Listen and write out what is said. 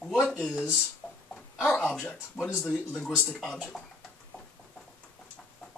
What is our object? What is the linguistic object?